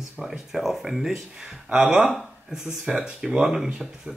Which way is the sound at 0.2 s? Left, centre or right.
Centre.